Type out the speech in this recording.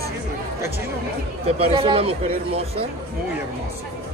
Está chido, ¿no? ¿Te parece una mujer hermosa? Muy hermosa.